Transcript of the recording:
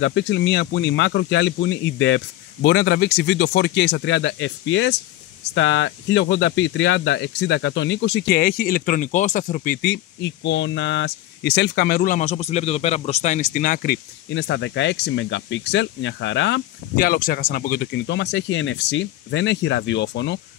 MP, μία που είναι η macro και άλλη που είναι η depth. Μπορεί να τραβήξει βίντεο 4K στα 30 fps, στα 1080p 30, 60, 120 και έχει ηλεκτρονικό σταθεροποιητή εικόνας. Η selfie καμερούλα μας, όπως τη βλέπετε εδώ πέρα μπροστά, είναι στην άκρη, είναι στα 16 MP, μια χαρά. Τι άλλο ξέχασα να πω για το κινητό μας; Έχει NFC, δεν έχει ραδιόφωνο.